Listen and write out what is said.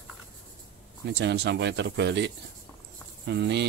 Ini jangan sampai terbalik. Ini.